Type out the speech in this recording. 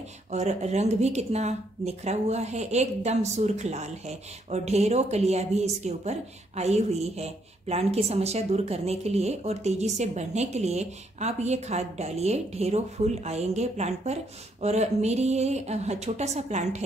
और रंग भी कितना निखरा हुआ है, एकदम सुर्ख लाल है और ढेरों कलियां भी इसके ऊपर आई हुई है। प्लांट की समस्या दूर करने के लिए और तेजी से बढ़ने के लिए आप ये खाद डालिए, ढेरों फूल आएंगे प्लांट पर। और मेरी ये छोटा सा प्लांट है।